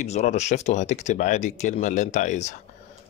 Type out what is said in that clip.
زرار ال shift وهتكتب عادي الكلمة اللي انت عايزها.